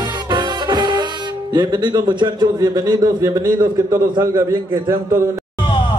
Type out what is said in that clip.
Bienvenidos, muchachos, bienvenidos, bienvenidos, que todo salga bien, que sean todo un...